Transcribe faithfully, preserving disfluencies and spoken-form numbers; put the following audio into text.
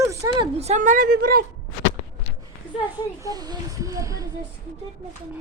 Dur sana, sen bana bir bırak. Güzel, sen yıkarız, gerisini yaparız ya, sıkıntı etme sen.